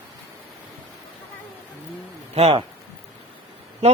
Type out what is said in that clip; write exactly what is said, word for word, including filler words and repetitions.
Tha.